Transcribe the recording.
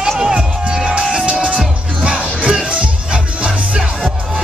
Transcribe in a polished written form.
That's what I'm talking about. Bitch, everybody shout.